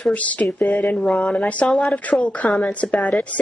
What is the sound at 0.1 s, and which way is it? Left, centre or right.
Speech, left.